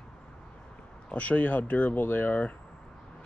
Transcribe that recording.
I'll show you how durable they are.